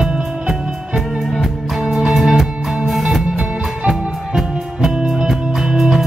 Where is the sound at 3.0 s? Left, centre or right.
Centre.